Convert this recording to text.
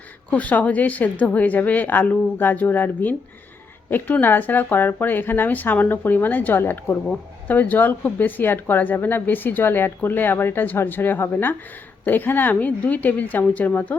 খুব সহজেই সেদ্ধ হয়ে যাবে আলু, গাজর আর বিন। একটু নাড়াচাড়া করার পরে এখানে আমি সামান্য পরিমাণে জল অ্যাড করব। তবে জল খুব বেশি অ্যাড করা যাবে না, বেশি জল অ্যাড করলে আবার এটা ঝরঝরে হবে না। তো এখানে আমি 2 টেবিল চামচের মতো।